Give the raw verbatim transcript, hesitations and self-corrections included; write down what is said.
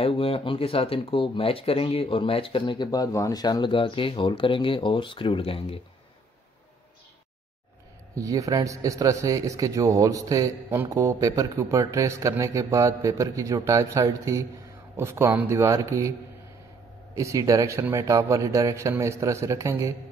हुए हैं उनके साथ इनको मैच करेंगे और मैच करने के बाद वहाँ निशान लगा के होल करेंगे और स्क्रू लगाएंगे। ये फ्रेंड्स इस तरह से इसके जो होल्स थे उनको पेपर के ऊपर ट्रेस करने के बाद पेपर की जो टाइप साइड थी उसको हम दीवार की इसी डायरेक्शन में, टॉप वाली डायरेक्शन में इस तरह से रखेंगे।